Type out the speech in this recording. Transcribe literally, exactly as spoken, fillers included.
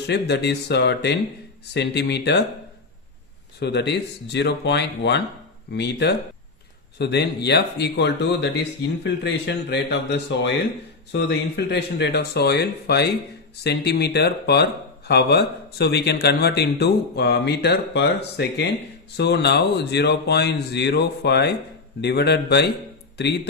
Strip, that is uh, ten centimeter, so that is zero point one meter. So then F equal to, that is infiltration rate of the soil. So the infiltration rate of soil five centimeter per hour. So we can convert into uh, meter per second. So now zero point zero five divided by three.